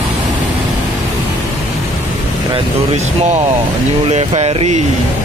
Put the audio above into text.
Gran Turismo New Livery.